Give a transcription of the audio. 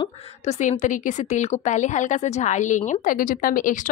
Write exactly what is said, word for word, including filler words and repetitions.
तो सेम तरीके से तेल को पहले हल्का सा झाड़ लेंगे ताकि जितना भी एक्स्ट्रा।